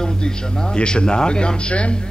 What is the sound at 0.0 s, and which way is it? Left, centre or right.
Speech, centre.